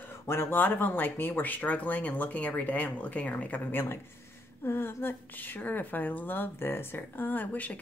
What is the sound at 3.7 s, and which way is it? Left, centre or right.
A woman's voice, left.